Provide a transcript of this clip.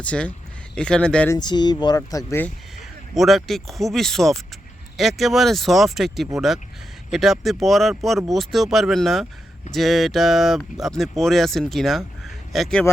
আছে। এখানে 1.5 ইঞ্চি বরাট থাকবে। প্রোডাক্টটি খুবই সফট, একেবারে সফট একটি প্রোডাক্ট। এটা আপনি পরার পর বুঝতেও পারবেন না যে এটা আপনি পরে আছেন কি না, একেবারে।